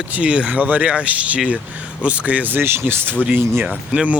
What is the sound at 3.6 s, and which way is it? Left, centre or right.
Speech, right.